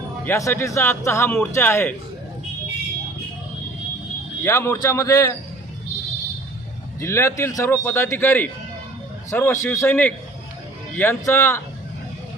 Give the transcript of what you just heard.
यासाठीचा आजचा हा मोर्चा आहे. या मोर्चामध्ये जिल्ह्यातील सर्व पदाधिकारी, सर्व शिवसैनिक यांचा.